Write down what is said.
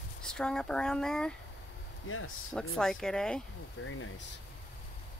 Strung up around there? Yes. Looks like it, eh? Oh, very nice.